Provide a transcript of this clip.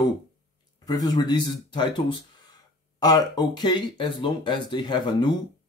Previous releases titles are okay as long as they have a new